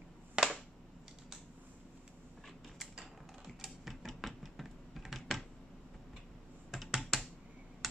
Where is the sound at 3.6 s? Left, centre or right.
Centre.